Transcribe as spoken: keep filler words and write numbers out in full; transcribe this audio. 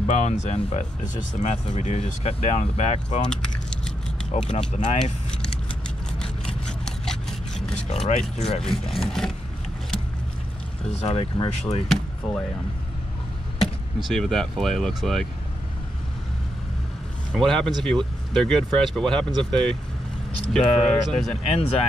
Bones in, but it's just the method we do. Just cut down to the backbone, open up the knife, and just go right through everything. This is how they commercially fillet them. You see what that fillet looks like. And what happens if you, they're good fresh, but what happens if they get frozen? The, There's an enzyme.